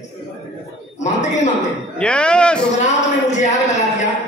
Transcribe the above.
मानते कि नहीं मानते? Yes. Programme ने मुझे आग लगा दिया।